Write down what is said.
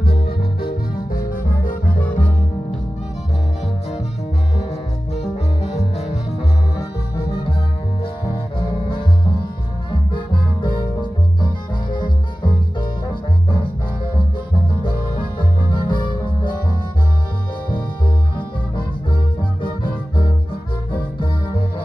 (no speech)